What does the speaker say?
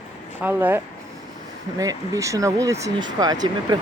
Але ми більше на вулиці, ніж в хаті. Ми